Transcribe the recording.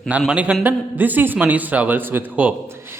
நான் Manikandan. This is Mani's travels with hope.